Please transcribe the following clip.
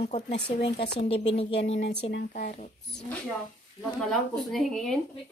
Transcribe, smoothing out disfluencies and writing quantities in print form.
Lungkot na si Weng kasi hindi binigyan ni Nancy ng carrots. Siya. Lahat na lang gusto niya hingiin.